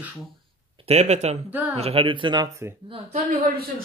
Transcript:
Що? В тебе там? Да. Може, галюцинації? Да. Та не галюцин.